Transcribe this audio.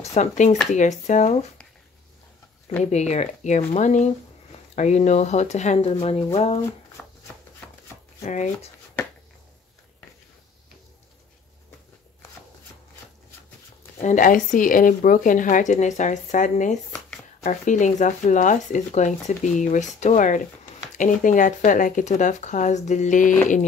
Some things to yourself, maybe your money, or you know how to handle money well. All right. And I see any brokenheartedness or sadness or feelings of loss is going to be restored. Anything that felt like it would have caused delay in